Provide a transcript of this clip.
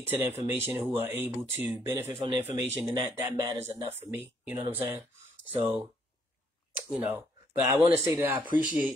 To the information, who are able to benefit from the information, then that matters enough for me. You know what I'm saying? So, you know, but I want to say that I appreciate.